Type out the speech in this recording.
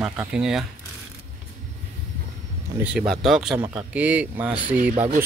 Kakinya ya. Kondisi batok sama kaki masih bagus.